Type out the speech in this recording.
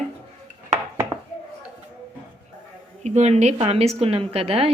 ఇదిగోండి పామేసుకున్నాం కదా.